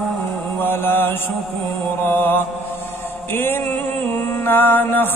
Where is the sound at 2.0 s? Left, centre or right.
Left.